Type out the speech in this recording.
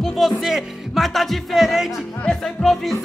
Com você, mas tá diferente, esse é improvisado.